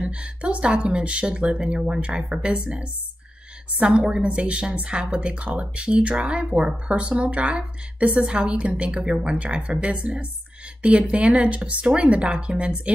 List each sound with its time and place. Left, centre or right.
0.0 s a woman's voice: right